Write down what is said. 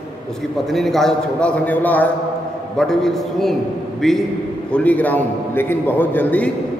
उसकी पत्नी ने कहा, यह छोटा सा नेवला है, but will soon be fully grown, लेकिन बहुत जल्दी।